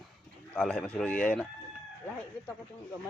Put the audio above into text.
Alahi man sila iya na. Lahi bitaw katong gamay.